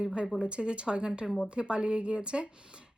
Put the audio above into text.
ভাই বলেছে যে 6 ঘন্টার মধ্যে পালিয়ে গিয়েছে।